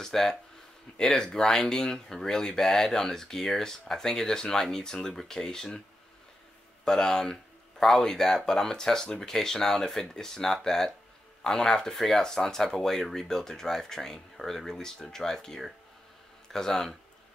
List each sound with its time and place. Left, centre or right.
0.0 s speech: centre
6.8 s a sound: centre
7.1 s speech: centre